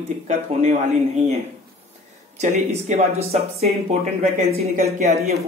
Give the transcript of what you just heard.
दिक्कत होने वाली नहीं है। चलिए इसके बाद जो सबसे इंपॉर्टेंट वैकेंसी निकल के आ रही है।